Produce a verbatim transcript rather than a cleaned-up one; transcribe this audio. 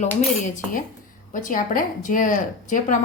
ઉમેરીએ છીએ. પછી આપણે જે જે પ્રમાણે.